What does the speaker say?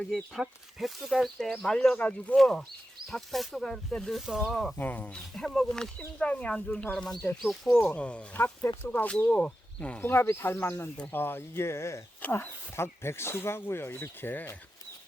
여기 닭 백숙 할 때 말려가지고 닭 백숙 할 때 넣어서 해 먹으면 심장이 안 좋은 사람한테 좋고 닭 백숙하고 궁합이 잘 맞는데. 아, 이게 닭 백숙하고요, 이렇게.